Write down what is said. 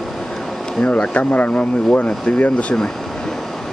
Señor, la cámara no es muy buena, estoy viendo si me.